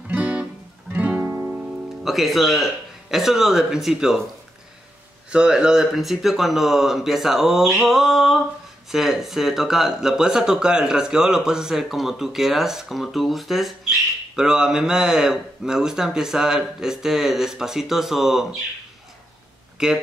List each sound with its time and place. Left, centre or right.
0.1 s music: centre
2.0 s speech: centre
5.3 s speech: centre